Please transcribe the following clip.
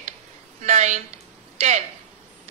9, 10.